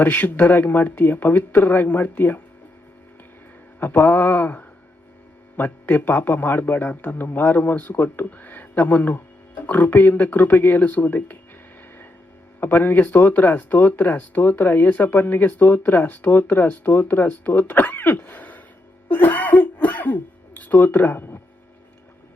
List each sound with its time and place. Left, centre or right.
0.0 s speech: left
3.8 s speech: left
12.5 s speech: left